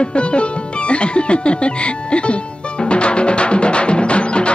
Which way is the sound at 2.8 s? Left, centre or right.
Left.